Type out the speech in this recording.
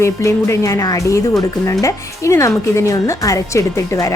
വേപ്പിലയും കൂടെ ഞാൻ ആഡ് ചെയ്ത് കൊടുക്കുന്നുണ്ട്. ഇനി നമുക്കിതിനെ ഒന്ന് അരച്ചെടുത്തിട്ട് വരാം.